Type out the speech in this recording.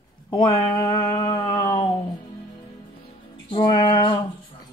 Wow. Wow.